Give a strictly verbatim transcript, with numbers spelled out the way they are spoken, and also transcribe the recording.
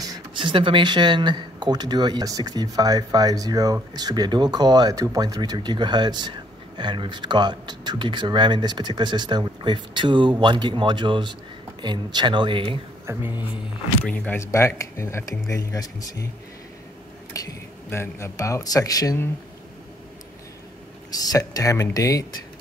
System information, Core two Duo E six five five zero. It should be a dual core at two point three two gigahertz, and we've got two gigs of RAM in this particular system with two one gig modules in channel A. Let me bring you guys back, and I think there you guys can see. Okay, then about section, set time and date.